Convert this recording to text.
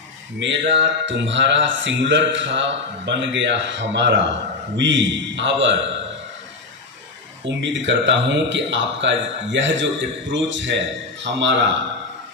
मेरा तुम्हारा सिंगुलर था, बन गया हमारा, we, our. उम्मीद करता हूं कि आपका यह जो अप्रोच है हमारा।